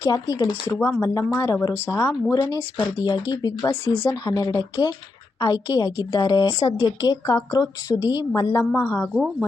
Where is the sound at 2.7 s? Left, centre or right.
Left.